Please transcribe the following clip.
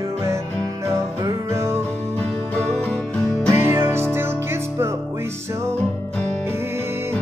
And over. We are still kids, but we so.